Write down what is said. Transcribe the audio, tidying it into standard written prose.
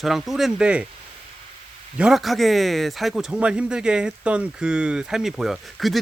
저랑 또래인데 열악하게 살고 정말 힘들게 했던 그 삶이 보여요.